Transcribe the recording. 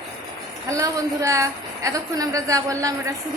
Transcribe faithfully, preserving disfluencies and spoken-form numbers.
Hello বন্ধুরা, এতক্ষণ আমরা যা বললাম এটা শুধু।